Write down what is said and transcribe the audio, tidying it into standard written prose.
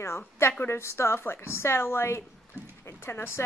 decorative stuff like a satellite, antenna.